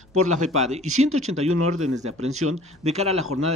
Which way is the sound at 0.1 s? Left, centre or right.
Right.